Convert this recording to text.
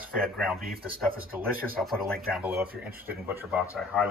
Fed ground beef. This stuff is delicious. I'll put a link down below if you're interested in ButcherBox. I highly